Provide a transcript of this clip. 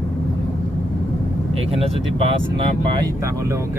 এখানে যদি বাস না পাই তাহলে ওকে।